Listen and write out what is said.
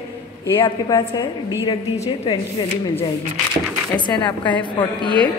ए आपके पास है, डी रख दीजिए तो एन की वैल्यू मिल जाएगी। SN आपका है 48।